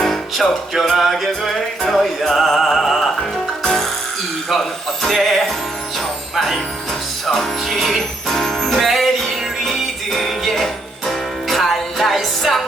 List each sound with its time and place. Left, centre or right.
0.0 s music: centre
3.6 s music: centre
5.0 s music: centre